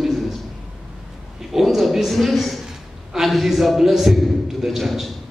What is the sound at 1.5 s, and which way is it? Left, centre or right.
A man's voice, centre.